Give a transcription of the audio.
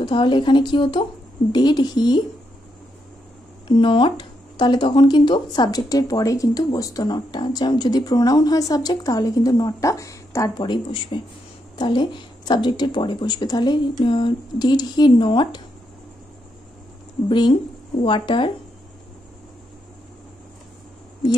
তাহলে এখানে কি হতো? Did he not, তাহলে তখন কিন্তু সাবজেক্টের পরে কিন্তু বসতো নটটা। যদি প্রোনাউন হয় সাবজেক্ট, তাহলে কিন্তু নটটা তারপরেই বসবে, তাহলে সাবজেক্টের পরে বসবে। তাহলে did he not bring water?